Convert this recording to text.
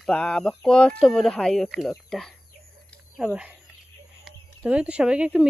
বাবা কত বড় হাই উঠলো একটা। আবার তুমি একটু সবাইকে একটু।